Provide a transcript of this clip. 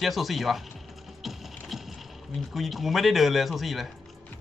เจี๊ยสูสีวะ กูไม่ได้เดินเลยสูสีเลย